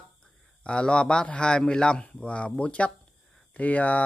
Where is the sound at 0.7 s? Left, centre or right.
Centre.